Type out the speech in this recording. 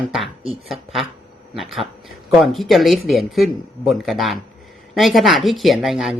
ต่างๆ อีกสักพักนะครับ ก่อนที่จะ list เหรียญขึ้นบนกระดาน ในขณะที่เขียนรายงาน